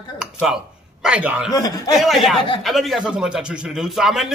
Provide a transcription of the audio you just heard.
So, I ain't gone. Anyway, y'all, I love you guys so much. I truly do. So I'm a